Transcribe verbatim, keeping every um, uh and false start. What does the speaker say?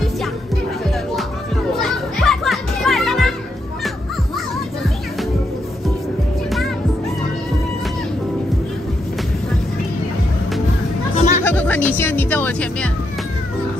快快快，妈妈！快快快，你先，你在我前面。